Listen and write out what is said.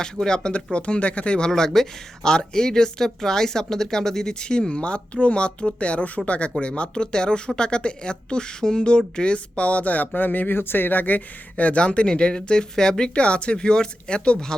আশা করি আপনাদের প্রথম দেখাতেই ভালো লাগবে। আর এই ড্রেসটার প্রাইস আপনাদেরকে আমরা দিয়ে দিচ্ছি মাত্র মাত্র 1300 টাকা করে। মাত্র 1300 টাকাতে এত সুন্দর ড্রেস পাওয়া যায়, আপনারা মেবি হচ্ছে এর আগে জানতেনই। এটার যে ফ্যাব্রিকটা আছে ভিউয়ার্স, এত ভালো।